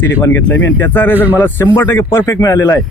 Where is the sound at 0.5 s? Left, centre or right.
Left.